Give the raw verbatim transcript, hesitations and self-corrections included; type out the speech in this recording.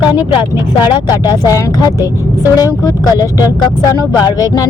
તાલુકાની પ્રાથમિક શાળા કાટાસાયણ ખાતે સુણેવખુદ ક્લસ્ટર કક્ષાનો બાળ વૈજ્ઞાનિક.